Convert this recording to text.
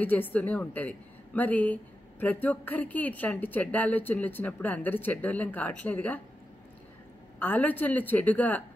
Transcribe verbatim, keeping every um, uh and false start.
చేస్తూనే ఉంటుంది. మరి ప్రతి ఒక్కరికి ఇట్లాంటి చెడ్డ ఆలోచనలు వచ్చినప్పుడు అందరూ చెడ్డోళ్ళం కావట్లేదుగా. ఆలోచనలు చెడుగా.